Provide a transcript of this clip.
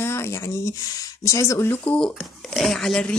يعني مش عايزه أقول لكم على الريحة.